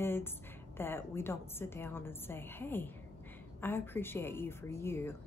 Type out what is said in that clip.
That we don't sit down and say, hey, I appreciate you for you.